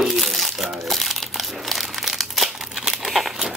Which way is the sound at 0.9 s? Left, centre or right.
Centre.